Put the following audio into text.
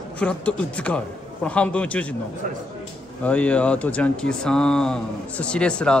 フラットウッズガール、この半分宇宙人の。はい、アートジャンキーさん、寿司レスラー。